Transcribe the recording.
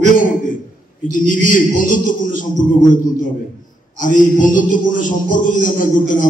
অভিভাবকদের একটি নিবিড় বন্ধুত্বপূর্ণ সম্পর্ক গড়ে তুলতে হবে। আর এই বন্ধুত্বপূর্ণ সম্পর্ক যদি আমরা করতে না